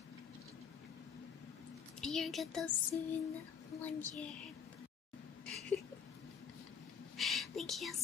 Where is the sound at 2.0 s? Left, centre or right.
Centre.